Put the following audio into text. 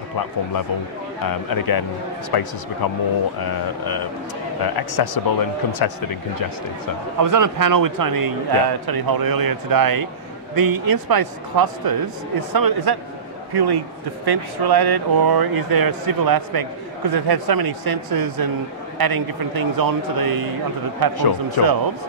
Platform level. And again, space has become more accessible and contested and congested. So I was on a panel with Tony Holt earlier today. The InSpace clusters, is that purely defence related, or is there a civil aspect? Because it has so many sensors and adding different things onto the platforms themselves.